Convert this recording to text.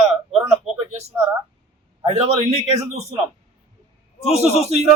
ఎవరన్నా ఫోకస్ చేస్తున్నారా? హైదరాబాద్ ఎన్ని కేసులు చూస్తున్నాం, చూస్తూ చూస్తూ ఈ రోజు.